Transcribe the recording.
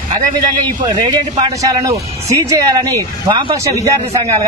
అదేవిధంగా ఈ రేడియంట్ పాఠశాలను సీజ్ చేయాలని వామపక్ష విద్యార్థి సంఘాలుగా.